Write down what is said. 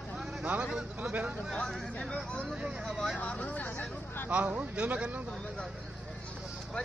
نہ نہ، چلو بہہ۔ آہو، جدوں میں کہندا۔